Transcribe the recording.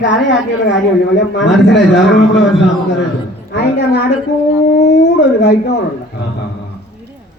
തലയാട്ടിയുടെ കാര്യമില്ല. മനസ്സിലായി, ചാക്കോ മാപ്പിള മനസ്സിലായി, നമുക്കറിയാം. അതിന്റെ നടുക്കൂടെ ഒരു കൈത്തോടുണ്ട്. ആ, ആ, ആ.